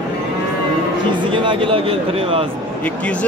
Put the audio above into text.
220 kilo keltiryapmiz. 200.